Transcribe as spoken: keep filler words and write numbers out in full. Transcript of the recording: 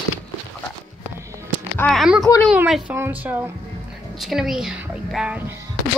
Crap. Alright, I'm recording with my phone, so it's gonna be like bad.